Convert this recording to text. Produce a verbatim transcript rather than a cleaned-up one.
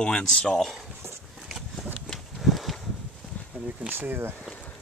Install. And you can see the